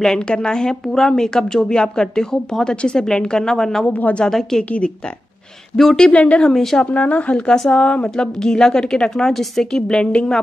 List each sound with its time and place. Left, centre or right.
0.2 s speech: left
4.6 s speech: left
5.8 s speech: centre
6.1 s speech: left
6.5 s speech: centre
6.9 s speech: left
8.1 s speech: centre